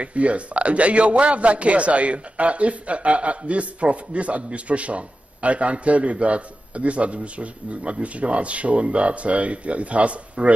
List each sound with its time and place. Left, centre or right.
0.0 s a man's voice: right